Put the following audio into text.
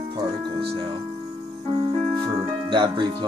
Particles now. For that brief